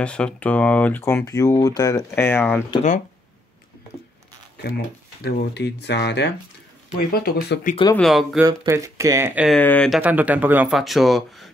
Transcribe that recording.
Sotto il computer e altro che mo devo utilizzare. Poi ho fatto questo piccolo vlog perché da tanto tempo che non faccio.